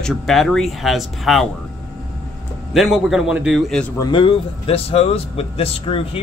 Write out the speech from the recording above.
Your battery has power. Then what we're going to want to do is remove this hose with this screw here.